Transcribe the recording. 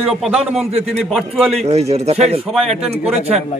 প্রধানমন্ত্রী তিনি ভার্চুয়ালি সেই সভায় অ্যাটেন্ড করেছেন।